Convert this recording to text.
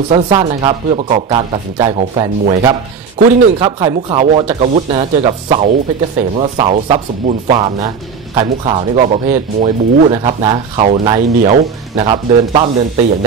สั้นๆนะครับเพื่อประกอบการตัดสินใจของแฟนมวยครับคู่ที่1ครับไข่มุกขาววจักรวุฒินะเจอกับเสาเพชรเกษมหรือว่าเสาทรัพย์สมบูรณ์ฟาร์มนะไข่มุกขาวนี่ก็ประเภทมวยบู๊นะครับนะเข่าในเหนียวนะครับเดินปั้มเดินตีอย่าง